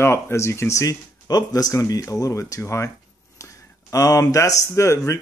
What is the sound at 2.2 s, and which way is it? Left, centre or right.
Speech, left.